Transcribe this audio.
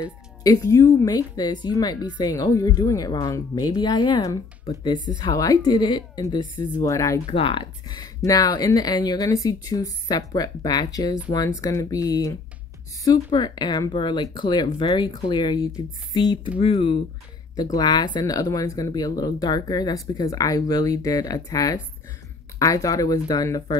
If you make this, you might be saying, oh, you're doing it wrong. Maybe I am, but this is how I did it, and this is what I got. Now, in the end, you're going to see two separate batches. One's going to be super amber, like clear, very clear. You could see through the glass, and the other one is going to be a little darker. That's because I really did a test. I thought it was done the first.